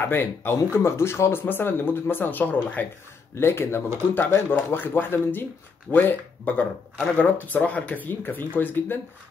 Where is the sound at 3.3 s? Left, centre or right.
Left.